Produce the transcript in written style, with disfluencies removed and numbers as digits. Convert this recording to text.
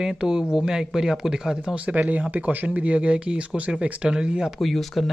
तो वो मैं एक बार आपको दिखा देता हूँ। उससे पहले यहाँ पे क्वेश्चन भी दिया गया है कि इसको सिर्फ एक्सटर्नली आपको यूज़ करना।